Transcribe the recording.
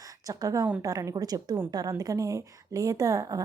చక్కగా ఉంటారని కూడా చెప్తూ ఉంటారు. అందుకనే లేత.